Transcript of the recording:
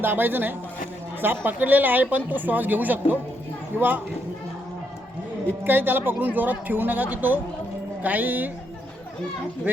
दाबायचं नाही. साप पकडलेला आहे पण तो श्वास घेऊ शकतो किंवा इतकाही त्याला पकडून जोरात ठेवू नका की तो काही.